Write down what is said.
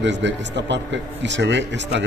Desde esta parte y se ve esta.